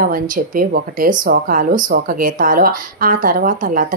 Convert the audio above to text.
అని చెప్పి ఒకటే శోకాలు శోకగీతాలు. ఆ తర్వాత లత.